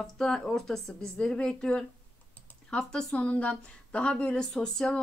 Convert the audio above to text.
Hafta ortası bizleri bekliyor. Hafta sonunda daha böyle sosyal